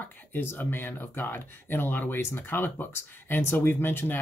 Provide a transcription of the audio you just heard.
is a man of God in a lot of ways in the comic books. And so we've mentioned that.